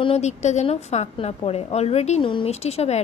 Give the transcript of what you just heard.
কোনো দিকটা যেন ফাঁক না পড়ে। অলরেডি নুন মিষ্টি সব অ্যাড।